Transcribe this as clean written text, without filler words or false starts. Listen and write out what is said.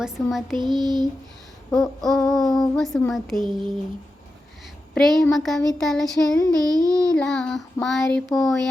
వసుమతి, ఓ ఓ వసుమతి, ప్రేమ కవితల శైలిలా మారిపోయా.